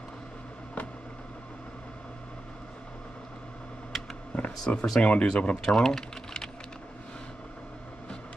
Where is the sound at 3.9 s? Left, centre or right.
Centre.